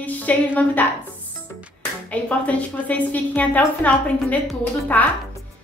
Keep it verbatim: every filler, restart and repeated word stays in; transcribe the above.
Cheio de novidades. É importante que vocês fiquem até o final para entender tudo, tá?